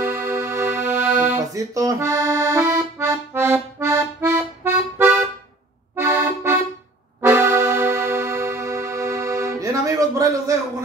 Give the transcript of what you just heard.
Despacito. Bien, amigos, por ahí los dejo con